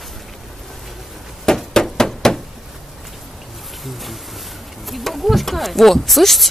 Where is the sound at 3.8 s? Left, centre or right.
Centre.